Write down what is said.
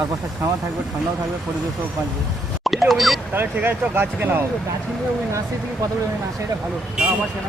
চারপাশে ছাওয়া থাকবে, ঠান্ডাও থাকবে, পরিবেশও বাঁচবে। বুঝলি অভিজিৎ? তাহলে ঠিক আছে, তো গাছ কেনা হবে। গাছ কিনলে ওই নার্সারি থেকে কথা বলে, নার্সারিটা ভালো। হ্যাঁ, আমার চেনা।